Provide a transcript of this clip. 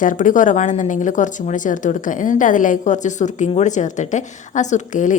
അച്ചാർപ്പൊടി കുറവാണെന്നുണ്ടെങ്കിൽ കുറച്ചും കൂടെ ചേർത്ത് കൊടുക്കുക. എന്നിട്ട് അതിലേക്ക് കുറച്ച് സുർക്കയും കൂടെ ചേർത്തിട്ട് ആ സുർക്കയിൽ